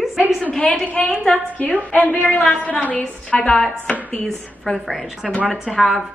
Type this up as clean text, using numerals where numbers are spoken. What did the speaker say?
Maybe some candy canes, that's cute. And very last but not least, I got these for the fridge. I wanted to have